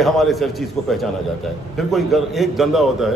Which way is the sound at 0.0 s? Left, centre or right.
Centre.